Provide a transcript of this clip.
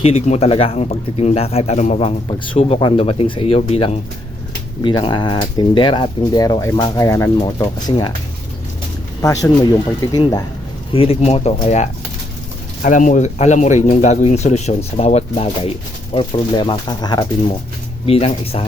Hilig mo talaga ang pagtitinda kahit ano mang pagsubok ang dumating sa iyo bilang tindera at tindero ay makakayanan mo to kasi nga passion mo yung pagtitinda, hilig mo to, kaya alam mo rin yung gagawin solusyon sa bawat bagay or problema ang kakaharapin mo bilang isang.